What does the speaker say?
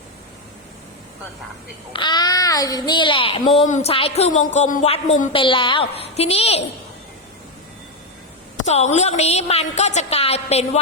ก็30องศา นี่แหละ มุมใช้ครึ่งวงกลมวัดมุมเป็นแล้ว ทีนี้ สองเรื่องนี้มันก็จะกลายเป็นว่า